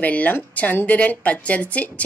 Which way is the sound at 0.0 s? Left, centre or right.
Left.